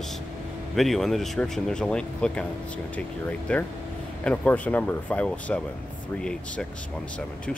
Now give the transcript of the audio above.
Video in the description, there's a link. Click on it. It's going to take you right there. And of course, the number 507-386-1726.